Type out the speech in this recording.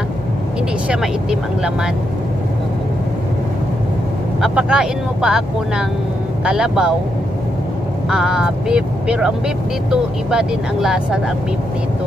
Hindi siya maitim ang laman. Mapakain mo pa ako ng kalabaw, beef. Pero ang beef dito, iba din ang lasa ang beef dito.